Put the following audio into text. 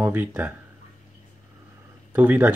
Niesamowite. Tu widać.